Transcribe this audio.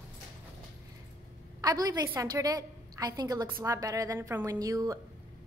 I believe they centered it. I think it looks a lot better than from when you